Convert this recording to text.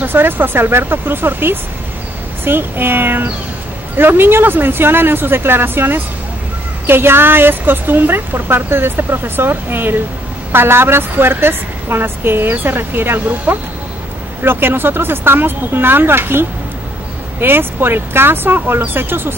Profesor es José Alberto Cruz Ortiz. Sí, los niños nos mencionan en sus declaraciones que ya es costumbre por parte de este profesor palabras fuertes con las que él se refiere al grupo. Lo que nosotros estamos pugnando aquí es por el caso o los hechos.